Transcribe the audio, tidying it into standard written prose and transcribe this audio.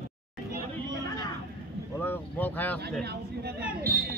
বল খায় আসছে।